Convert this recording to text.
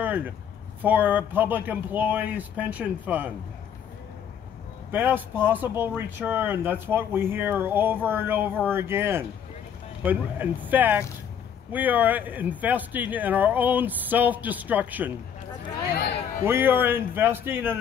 For a public employees pension fund. Best possible return, that's what we hear over and over again. But in fact, we are investing in our own self-destruction. We are investing in